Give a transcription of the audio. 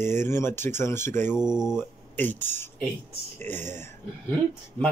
Rine matracks anosvika iwo 8. 8.